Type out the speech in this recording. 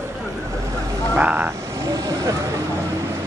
Bye.